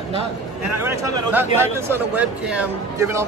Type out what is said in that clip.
And when I talk about OTPI, Not just on a webcam, giving all